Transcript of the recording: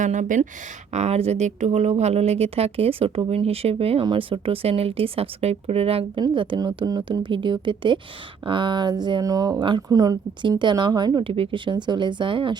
জানাবেন। আর যদি একটু হলেও ভালো লেগে থাকে ছোটো বোন হিসেবে আমার ছোটো চ্যানেলটি সাবস্ক্রাইব করে রাখবেন, যাতে নতুন নতুন ভিডিও পেতে আর যেন আর কোনো চিন্তা না হয়, নোটিফিকেশন চলে যায়। আর।